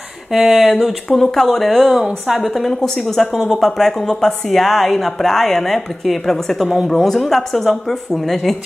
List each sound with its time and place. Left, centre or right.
0.3 s speech: centre